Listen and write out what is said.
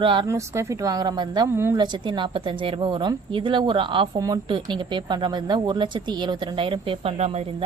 ஒரு 600 square feet வாங்குற மாதிரி இருந்தால் 3,45,000 ரூபாய் வரும். இதில் ஒரு ஆஃப் அமௌண்ட்டு நீங்கள் பே பண்ணுற மாதிரி இருந்தால் 1,72,000 பே பண்ணுற மாதிரி இருந்தால்.